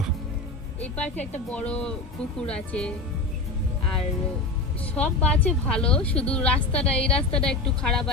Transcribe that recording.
এই পার্কে একটা বড় পুকুর আছে, আর সব আছে ভালো, শুধু রাস্তাটা, এই রাস্তাটা একটু খারাপ।